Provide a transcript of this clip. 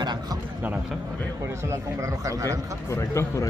Naranja. Naranja, vale. Por eso la alfombra roja es naranja. Correcto.